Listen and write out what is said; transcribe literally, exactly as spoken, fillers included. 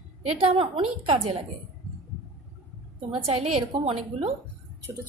এটা আমার অনেক কাজে লাগে। তোমরা চাইলে এরকম অনেকগুলো ছোট।